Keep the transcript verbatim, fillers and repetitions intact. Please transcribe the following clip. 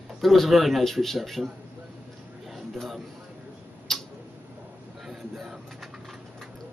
But it was a very nice reception, and um, and um,